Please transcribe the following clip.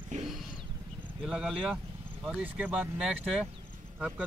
ये लगा लिया। और इसके बाद नेक्स्ट है आपका।